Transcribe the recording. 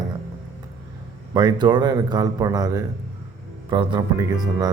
பயத்தோடு எனக்கு கால் பண்ணார், பிரார்த்தனை பண்ணிக்க சொன்னார்.